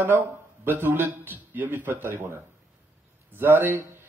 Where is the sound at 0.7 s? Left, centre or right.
Right.